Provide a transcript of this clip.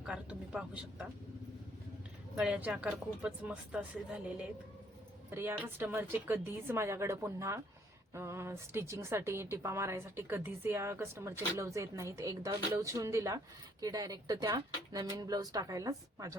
आकार तुम्ही पाहू शकता. गळ्याचे आकार खूपच मस्त असे झालेले आहेत. तर या कस्टमरचे कधीच माझ्याकडे पुन्हा स्टिचिंगसाठी, टिपा मारायसाठी कधीच या कस्टमरचे ब्लाऊज येत नाहीत. एकदा ब्लाऊज शिवून दिला की डायरेक्ट त्या नवीन ब्लाऊज टाकायलाच माझ्या.